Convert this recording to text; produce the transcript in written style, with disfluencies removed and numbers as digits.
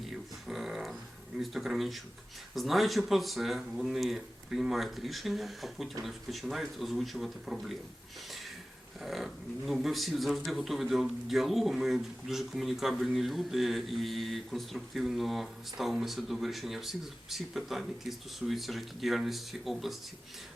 В місто Кременчук. Знаючи про це, вони приймають рішення, а потім починають озвучувати проблему. Ну, ми всі завжди готові до діалогу, ми дуже комунікабельні люди і конструктивно ставимося до вирішення всіх питань, які стосуються життєдіяльності області.